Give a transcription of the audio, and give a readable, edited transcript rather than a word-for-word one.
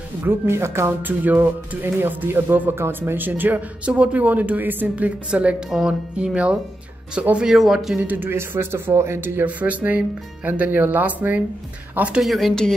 GroupMe account to any of the above accounts mentioned here. So what we want to do is simply select on email. So over here, what you need to do is first of all enter your first name and then your last name. After you enter your